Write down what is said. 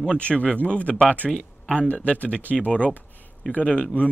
Once you've removed the battery and lifted the keyboard up, you've got to